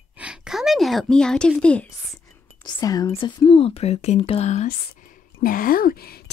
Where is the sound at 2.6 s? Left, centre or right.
Left.